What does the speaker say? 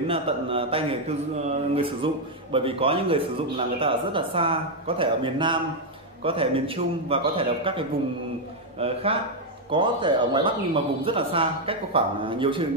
Tận tay người sử dụng, bởi vì có những người sử dụng là người ta ở rất là xa, có thể ở miền Nam, có thể miền Trung và có thể là các cái vùng khác, có thể ở ngoài Bắc nhưng mà vùng rất là xa, cách có khoảng nhiều.